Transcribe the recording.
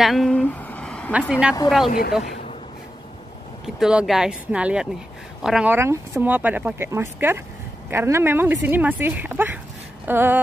Dan masih natural gitu. Gitu loh guys. Nah lihat nih, orang-orang semua pada pakai masker karena memang di sini masih apa?